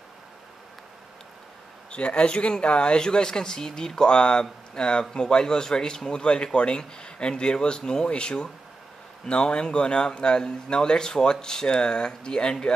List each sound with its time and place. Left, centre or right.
1.9 s a man's voice: left